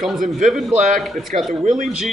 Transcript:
Comes in vivid black. It's got the Willie G